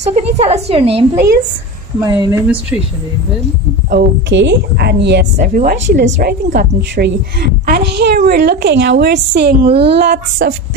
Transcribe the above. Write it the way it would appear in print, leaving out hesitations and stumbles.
So can you tell us your name, please? My name is Trisha David. Okay, and yes, everyone, she lives right in Cotton Tree. And here we're looking and we're seeing lots of